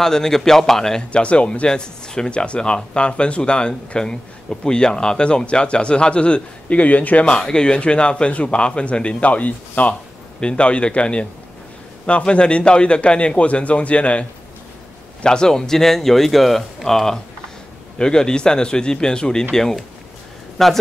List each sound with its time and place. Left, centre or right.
0.0 s speech: centre
1.1 s speech: left
7.3 s speech: centre
15.2 s speech: centre
20.6 s speech: centre